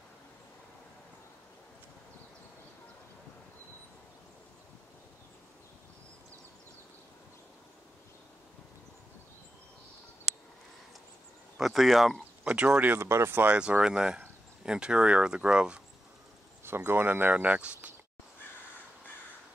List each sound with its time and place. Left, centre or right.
11.5 s speech: centre
12.4 s speech: centre
12.9 s speech: right
13.5 s speech: centre
16.6 s speech: right